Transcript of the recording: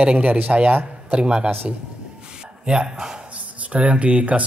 Sharing dari saya, terima kasih. Ya, saudara yang dikasih.